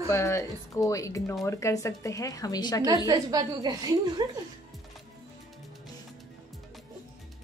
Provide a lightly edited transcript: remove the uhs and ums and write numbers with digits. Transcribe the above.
इसको इग्नोर कर सकते हैं हमेशा के लिए। सच बात को कैसे इग्नोर?